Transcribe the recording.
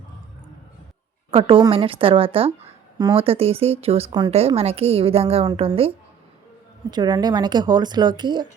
ఒక 2 మినిట్స్ తర్వాత మూత తీసి చూసుకుంటే మనకి ఈ విధంగా ఉంటుంది. చూడండి, మనకి హోల్స్లోకి.